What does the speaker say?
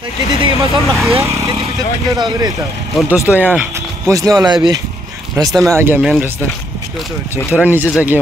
और दोस्तों यहाँ पहुँचने वाला है अभी, रास्ता में आ गया मेन रास्ता, तो थोड़ा नीचे जाके।